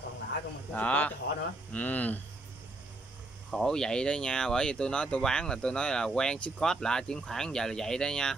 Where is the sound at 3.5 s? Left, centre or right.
Centre.